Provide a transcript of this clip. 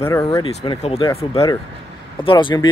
Better already. It's been a couple days. I feel better. I thought I was going to be